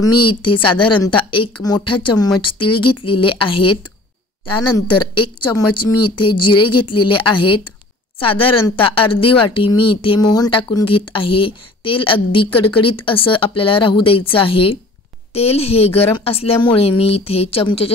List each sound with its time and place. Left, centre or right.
0.4 s speech: left
5.7 s a woman's voice: left
6.5 s speech: centre